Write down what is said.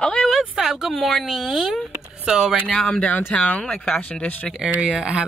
Okay, what's up? Good morning. So right now I'm downtown, like fashion district area. I have